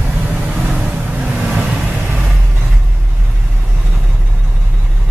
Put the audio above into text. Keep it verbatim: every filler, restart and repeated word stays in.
(no speech)